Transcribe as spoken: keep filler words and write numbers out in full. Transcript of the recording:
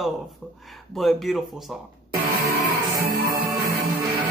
But beautiful song.